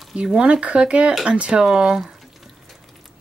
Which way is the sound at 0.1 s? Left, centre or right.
Centre.